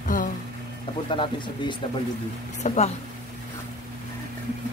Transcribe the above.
Oh. Napunta natin sa DSWD. Isa pa.